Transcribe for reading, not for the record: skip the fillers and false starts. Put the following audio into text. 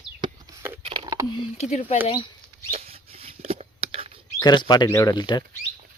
किती रुपयाला आहे? खरंच पाटील एवढं लिटर.